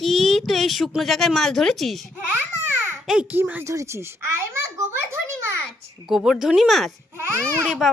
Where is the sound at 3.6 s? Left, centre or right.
Right.